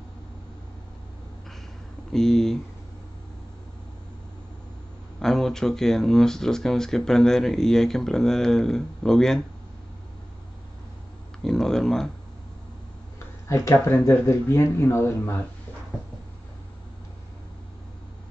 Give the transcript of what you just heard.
Y hay mucho que nosotros tenemos que aprender y hay que aprender lo bien y no del mal. Hay que aprender del bien y no del mal.